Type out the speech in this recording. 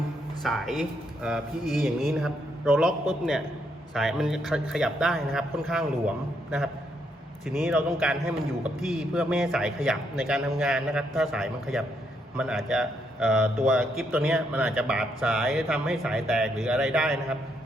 สายPE อย่างนี้นะครับ เราล็อกปุ๊บเนี่ยสายมันขยับได้นะครับ ค่อนข้างหลวมนะครับ ทีนี้เราต้องการให้มันอยู่กับที่เพื่อไม่ให้สายขยับในการทำงานนะครับ ถ้าสายมันขยับมันอาจจะ ตัวกิ๊บตัวนี้มันอาจจะบาดสายทำให้สายแตกหรืออะไรได้นะครับ